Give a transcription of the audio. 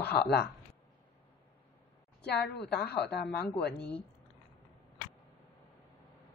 好了。加入打好的芒果泥。